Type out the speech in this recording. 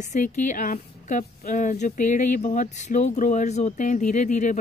जिससे कि आपका जो पेड़ है ये बहुत स्लो ग्रोअर्स होते हैं, धीरे धीरे।